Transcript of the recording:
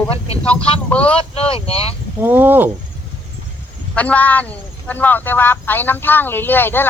มันเป็นทองคำเบิดเลยแหม โอ้ เพิ่นว่าอั่นเพิ่นเว้าแต่ว่าไปนำทางเรื่อยๆเด้อ